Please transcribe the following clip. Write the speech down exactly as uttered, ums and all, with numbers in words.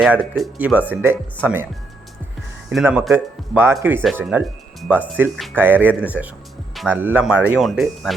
അടുക്ക് ഈ ബസ്സിന്റെ സമയം. ഇനി നമുക്ക് ബാക്കി വിശേഷങ്ങൾ ബസ്സിൽ കയറിയതിന് ശേഷം. നല്ല മഴയുമുണ്ട്. നല്ല.